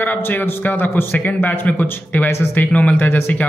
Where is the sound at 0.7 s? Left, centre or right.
Left.